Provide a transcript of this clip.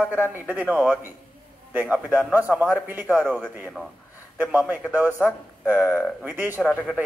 කරන්න ඉඩ දෙනවා වගේ. දැන් අපි දන්නවා සමහර පිළිකා රෝග තියෙනවා. දැන් මම එක දවසක් විදේශ රටකට.